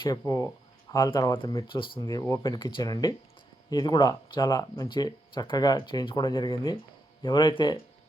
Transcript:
Shape hall తర్వాత మీరు చూస్తుంది ఓపెన్ కిచెన్ అండి. ఇది కూడా చాలా మంచి చక్కగా చేయించుకోవడం జరిగింది. ఎవరైతే